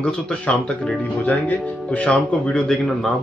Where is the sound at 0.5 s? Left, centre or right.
Left.